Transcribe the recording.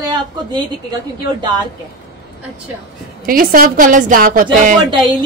आपको नहीं दिखेगा क्योंकि वो डार्क है। अच्छा, क्योंकि सब कलर्स डार्क होते हैं। वो डेली।